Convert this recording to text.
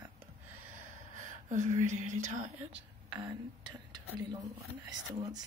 I was really, really tired and turned into a really long one. I still want.